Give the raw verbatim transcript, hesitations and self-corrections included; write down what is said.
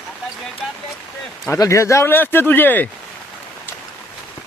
आता ढेजारले असते तुझे.